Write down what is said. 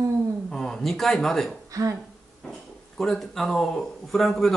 2回までよ。はい。これフランク・ベド